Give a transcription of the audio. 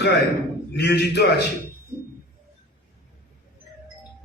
নিয়োজিত আছে।